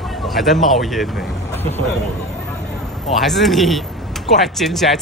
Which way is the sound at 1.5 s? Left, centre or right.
Centre.